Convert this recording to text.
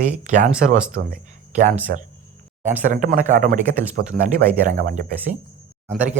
Cancer వస్తుంది. Cancer అంటే మనకు ఆటోమేటిక్గా తెలిసిపోతుందండి వైద్య రంగం అని చెప్పేసి. అందరికీ.